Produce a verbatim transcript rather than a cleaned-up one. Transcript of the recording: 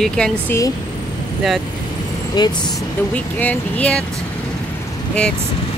You can see that it's the weekend, yet it's